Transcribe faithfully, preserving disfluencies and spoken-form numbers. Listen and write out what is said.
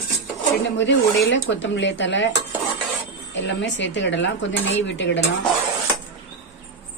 கிண்டும் போது உடையில கொத்தமல்லி தழை எல்லாமே சேர்த்துக்கிடலாம். கொஞ்சம் நெய் விட்டுக்கிடலாம்.